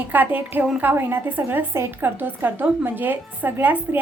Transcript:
एकात एक ठेवून का होईना ते सगळं सेट करतोच करतो. म्हणजे सगळ्या स्त्रिया.